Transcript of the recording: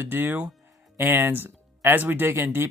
Do. And as we dig in deeper,